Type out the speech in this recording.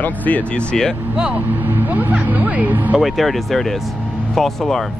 I don't see it. Do you see it? Whoa, what was that noise? Oh wait, there it is, there it is. False alarm.